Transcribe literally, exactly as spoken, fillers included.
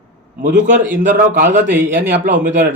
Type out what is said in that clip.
मधुकर इंदरराव काळदाते यांनी आपला उमेदवारी.